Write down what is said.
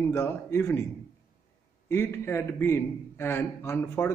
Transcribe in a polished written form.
The evening. It had been an unforgettable.